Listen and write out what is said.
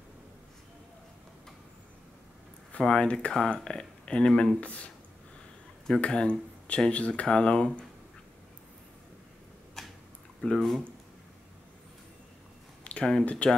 For add color elements, you can change the color blue. Can adjust.